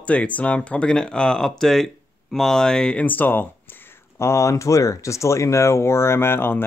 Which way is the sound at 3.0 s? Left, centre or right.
Left.